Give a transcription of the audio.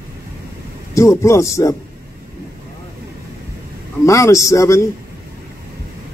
To a +7. A -7.